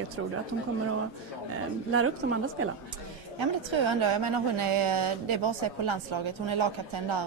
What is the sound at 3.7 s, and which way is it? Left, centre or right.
A woman's voice, right.